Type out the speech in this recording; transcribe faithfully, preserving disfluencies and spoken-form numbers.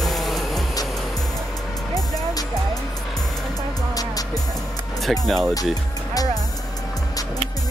Good job, you guys. High five all around. Technology. Ira.